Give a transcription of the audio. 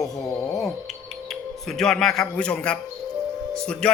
โอ้โห สุดยอดมากครับคุณผู้ชมครับ สุดยอด